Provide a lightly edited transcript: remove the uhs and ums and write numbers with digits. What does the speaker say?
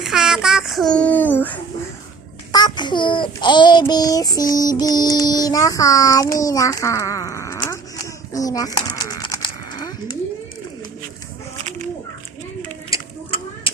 ค่ะก็คือ A B C D นะคะ นี่นะคะ นี่นะคะ